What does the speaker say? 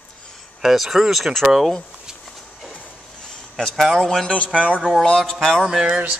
Has cruise control. Has power windows, power door locks, power mirrors.